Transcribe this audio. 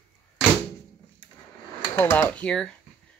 Pull out here.